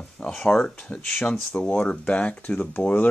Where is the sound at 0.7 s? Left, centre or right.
Left.